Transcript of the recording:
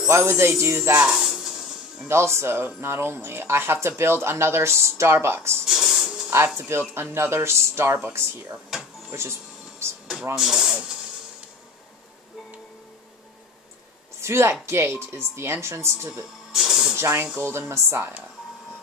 Why would they do that? And also, not only, I have to build another Starbucks. I have to build another Starbucks here, which is wrong way. Through that gate is the entrance to the giant golden Messiah.